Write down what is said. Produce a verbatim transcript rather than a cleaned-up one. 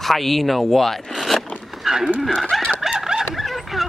Hyena what? Hyena.